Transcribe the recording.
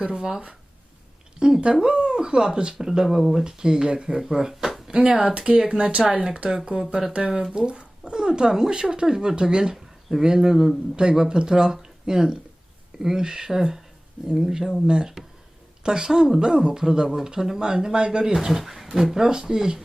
Керував? Та во, хлопець продавав такий, як. Ні, а такий як начальник тої кооперативи був. Ну, там мусив хтось бути. Він, той бо Петро, він вже вмер. Так само довго продавав, то немає до річі. І просто.